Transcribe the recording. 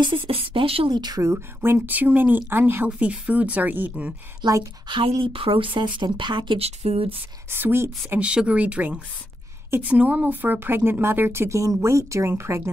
This is especially true when too many unhealthy foods are eaten, like highly processed and packaged foods, sweets, and sugary drinks. It's normal for a pregnant mother to gain weight during pregnancy.